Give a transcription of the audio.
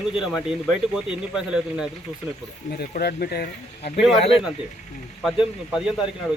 జ్వరం అంటే ఎన్ని బయటకు పోతే ఎన్ని పైసలు అవుతున్నాయి అయితే చూస్తున్నాం ఇప్పుడు. మీరు ఎప్పుడు అడ్మిట్ అయ్యారు? మేము అడ్మిట్ అంతే 18 15 తారీఖు నాడు.